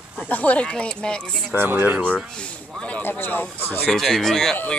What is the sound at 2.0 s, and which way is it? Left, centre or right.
Speech, centre.